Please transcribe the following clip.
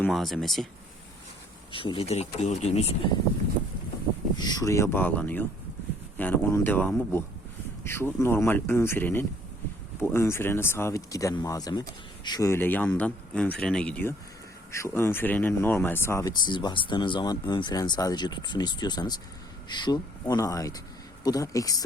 Malzemesi. Şöyle direkt gördüğünüz şuraya bağlanıyor. Yani onun devamı bu. Şu normal ön frenin, bu ön frene sabit giden malzeme. Şöyle yandan ön frene gidiyor. Şu ön frenin normal sabit, siz bastığınız zaman ön fren sadece tutsun istiyorsanız şu ona ait. Bu da ekstra.